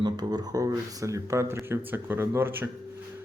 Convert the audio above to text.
Одноповерховий в селі Петриків, це коридорчик.